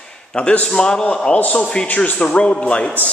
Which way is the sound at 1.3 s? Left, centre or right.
Left.